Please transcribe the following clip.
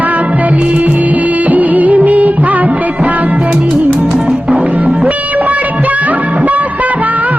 टाकली, मी कात टाकली, मी मडक्या संसारा.